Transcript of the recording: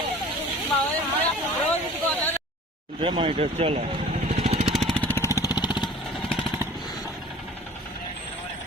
అంటే మనం ఇటు వచ్చేవాళ్ళం.